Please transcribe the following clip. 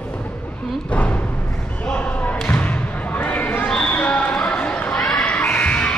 Hmm?